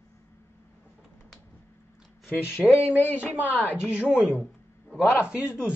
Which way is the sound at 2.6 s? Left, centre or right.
Centre.